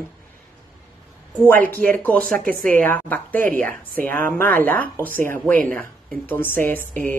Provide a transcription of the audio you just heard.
cualquier cosa que sea bacteria, sea mala o sea buena. Entonces,